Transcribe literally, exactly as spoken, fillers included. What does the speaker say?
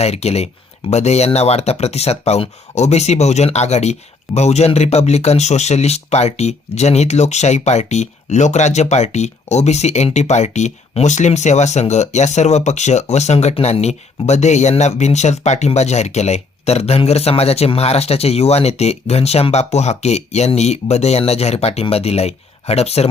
जाहीर केले. बदे यांना वाढता प्रतिसाद पाहून OBC Bahujan Aghadi, Bahujan Republican Socialist Party, Janhit Lokshahi party, Lokrajya party, O B C N T party, मुस्लिम सेवा संघ या सर्व पक्ष व संघटनांनी बदे यांना बिनशर्त पाठिंबा जाहीर केलाय. तर धनगर समाजाचे महाराष्ट्राचे युवा नेते घनश्याम बापू हाके यांनी बदे यांना जाहीर पाठिंबा दिलाय. हडपसर.